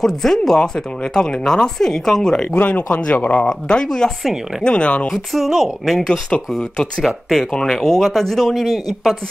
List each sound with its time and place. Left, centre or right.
0.0 s speech: centre
0.6 s speech: centre
2.7 s speech: left
3.4 s speech: centre
4.2 s speech: centre
4.6 s speech: left
5.1 s speech: centre
6.3 s speech: left
7.0 s speech: centre